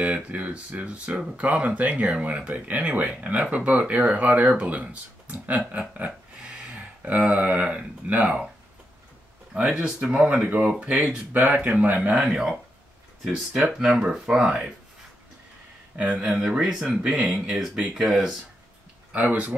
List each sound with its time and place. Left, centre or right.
0.0 s speech: right
6.7 s a sound: right
8.1 s speech: right
9.5 s speech: right
11.3 s speech: right
12.2 s speech: centre
13.7 s speech: centre
16.0 s speech: centre
19.1 s speech: right